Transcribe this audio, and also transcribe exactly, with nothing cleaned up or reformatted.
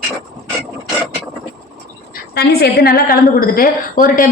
தண்ணி சேர்த்து நல்லா கலந்து கொடுத்துட்டு ஒரு டேபிள்.